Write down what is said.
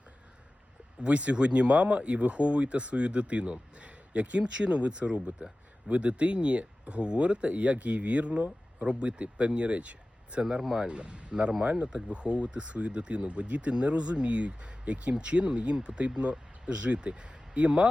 Ви сьогодні мама і виховуєте свою дитину. Яким чином ви це робите? Ви дитині говорите, як їй вірно робити певні речі. Це нормально. Нормально так виховувати свою дитину, бо діти не розуміють, яким чином їм потрібно жити. І мама.